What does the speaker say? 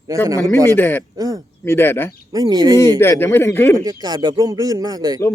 ก็มันไม่มีแดด เออ มีแดดนะ ไม่มี ไม่มีแดดยังไม่ทันขึ้น บรรยากาศแบบร่มรื่นมากเลย